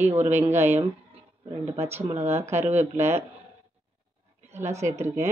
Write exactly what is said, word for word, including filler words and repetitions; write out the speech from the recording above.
ஒரு வெங்காயம், ரெண்டு பச்சை மிளகா, கருவேப்பிலை இதெல்லாம் சேர்த்துருக்கேன்.